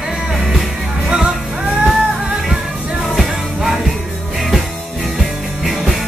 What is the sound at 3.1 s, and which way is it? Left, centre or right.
Music, centre.